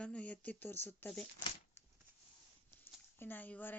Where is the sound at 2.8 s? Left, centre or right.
Left.